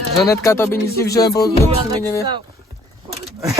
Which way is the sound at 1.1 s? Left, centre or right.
Left.